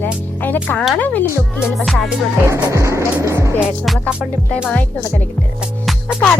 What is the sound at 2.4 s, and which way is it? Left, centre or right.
Speech, right.